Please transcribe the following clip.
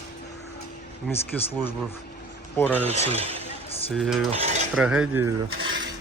Міські служби впораються з цією трагедією.